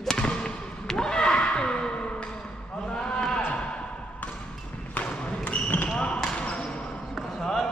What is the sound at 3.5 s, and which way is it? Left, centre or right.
Music, left.